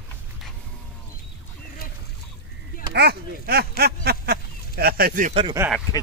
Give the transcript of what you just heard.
এবার আটকে।